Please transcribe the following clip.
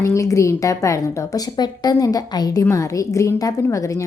ആണെങ്കിൽ green tap ആയിരുന്നു കേട്ടോ. പക്ഷെ പെട്ടെന്ന് എന്റെ ഐഡിയ മാറി. ഗ്രീൻ ടാപ്പിന് പകരം ഞാൻ